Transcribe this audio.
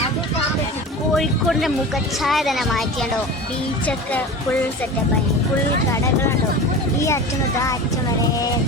കോഴിക്കോടിന്റെ മുഖച്ഛായ തന്നെ മാറ്റിയുണ്ടോ. ബീച്ചൊക്കെ ഫുൾ സെറ്റപ്പായി, ഫുൾ കടകളുണ്ടോ. ഈ അറ്റം തൊട്ട് ആ അറ്റം വരെ.